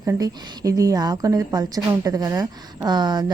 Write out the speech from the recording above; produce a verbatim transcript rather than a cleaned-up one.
ఎందుకంటే ఇది ఆకు అనేది పల్చగా ఉంటుంది కదా.